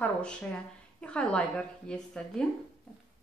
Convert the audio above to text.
Хорошие. И хайлайтер есть один.